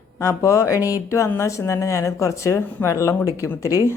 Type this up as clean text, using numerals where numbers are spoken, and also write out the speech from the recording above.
അപ്പോൾ എണീറ്റ് വന്ന വശം തന്നെ ഞാൻ കുറച്ച് വെള്ളം കുടിക്കും ഇത്തിരി.